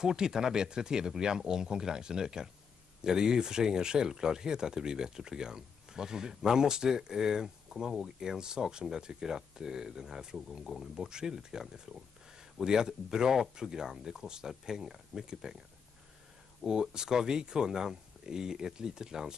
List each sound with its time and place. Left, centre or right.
0.0 s speech: centre
16.6 s speech: centre